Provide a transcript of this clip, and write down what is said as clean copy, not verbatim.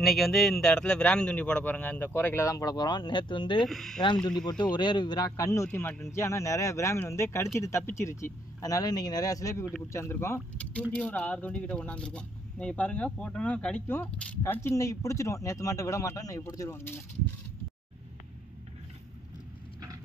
இன்றைக்கி வந்து இந்த இடத்துல விராமீன் தூண்டி போட போகிறோங்க. இந்த கோரைக்கில் தான் போட போகிறோம். நேற்று வந்து விராமீன் தூண்டி போட்டு ஒரே ஒரு விரா கண் ஊற்றி மாட்டுனுச்சு. ஆனால் நிறையா விராமீன் வந்து கடிச்சிட்டு தப்பிச்சிருச்சு. அதனால இன்றைக்கி நிறையா சிலேபி குட்டி பிடிச்சி வந்திருக்கோம். தூண்டியும் ஒரு 6 தூண்டி கிட்ட கொண்டாந்துருக்கோம். இன்றைக்கி பாருங்கள், போட்டோன்னா கடிக்கும். கடிச்சு இன்றைக்கி பிடிச்சிடுவோம். நேற்று மட்டும் விட மாட்டோம், இன்றைக்கி பிடிச்சிருவோம் மீனை.